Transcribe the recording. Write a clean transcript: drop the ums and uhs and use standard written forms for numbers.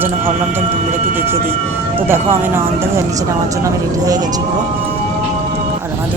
জন্য ভাবলাম যে আমি তোমাদের একটু দেখিয়ে দিই। তো দেখো, আমি নয়নতারা নিচে নামার জন্য আমি রেডি হয়ে গেছি পুরো। আর আমাদের।